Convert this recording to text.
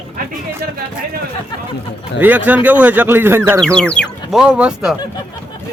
Reaction કેવું છે ચકલી જોઈને તારું? બહુ મસ્ત.